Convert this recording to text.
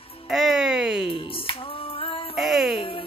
Hey. Hey.